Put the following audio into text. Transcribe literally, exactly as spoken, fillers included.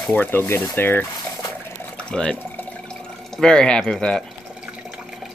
Port, they'll get it there. But very happy with that.